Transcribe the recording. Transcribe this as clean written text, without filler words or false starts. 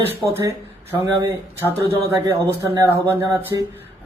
পথে সংগ্রামী ছাত্র জনতাকে অবস্থান নেওয়ার আহ্বান জানাচ্ছি।